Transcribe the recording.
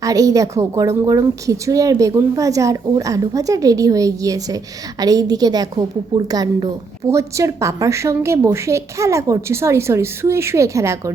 আর এই দেখো গরম গরম খিচুড়ি আর বেগুন ভাজা আর ওর আলু ভাজা রেডি হয়ে গিয়েছে। আর এই দিকে দেখো পুপুর কাণ্ড, পুপু হচ্ছে ওর পাপার সঙ্গে বসে খেলা করছে, সরি শুয়ে শুয়ে খেলা করছে।